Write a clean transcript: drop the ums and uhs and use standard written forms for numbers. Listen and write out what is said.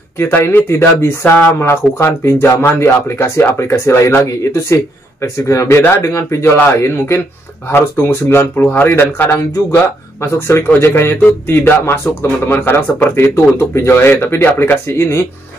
Kita ini tidak bisa melakukan pinjaman di aplikasi-aplikasi lain lagi. Itu sih resikonya. Beda dengan pinjol lain, mungkin harus tunggu 90 hari dan kadang juga masuk SLIK OJK-nya itu tidak masuk teman-teman. Kadang seperti itu untuk pinjol lain. Tapi di aplikasi ini